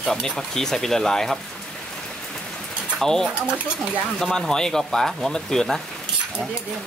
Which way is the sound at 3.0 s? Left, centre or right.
Centre.